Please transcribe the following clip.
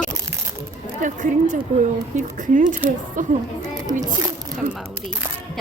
야, 그림자 보여. 이거 그림자였어. 미치겠다. 잠깐만, 우리.